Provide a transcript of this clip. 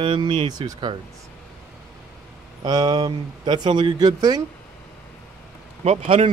The ASUS cards. That sounds like a good thing. Well, 100.